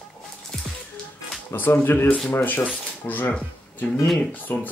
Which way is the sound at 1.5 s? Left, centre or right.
Left.